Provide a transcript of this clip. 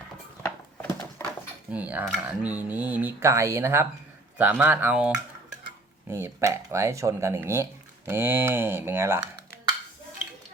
นี่อาหารมีนี่มีไก่นะครับ สามารถเอา นี่แปะไว้ชนกันอย่างนี้ นี่เป็นไงล่ะ